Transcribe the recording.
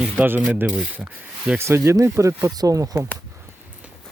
Них навіть не дивився. Як соєдинив перед подсолнухом.